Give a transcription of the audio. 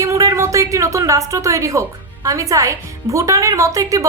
তিমুরের মতো একটি নতুন রাষ্ট্র তৈরি হোক। আমি চাই ভুটানের মতো একটি।